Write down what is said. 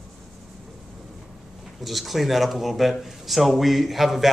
We'll just clean that up a little bit. So we have a